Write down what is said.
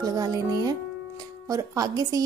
लगा लेने हैं। और आगे से।